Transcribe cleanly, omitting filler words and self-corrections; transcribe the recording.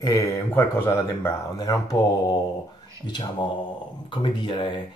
Un qualcosa alla Dan Brown, era un po', diciamo, come dire,